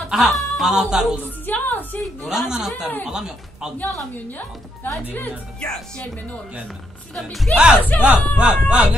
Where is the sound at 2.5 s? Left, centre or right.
Centre.